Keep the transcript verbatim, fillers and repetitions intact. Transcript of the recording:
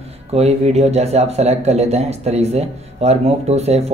कोई वीडियो जैसे आप सेलेक्ट कर लेते हैं इस तरीके से और move to save.